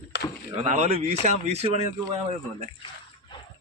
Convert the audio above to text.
നാളെ പോലെ വീശി പണിയൊക്കെ പോയാൽ മതിയെന്നല്ലേ.